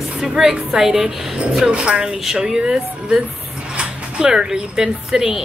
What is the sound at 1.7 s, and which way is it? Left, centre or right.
Speech, right.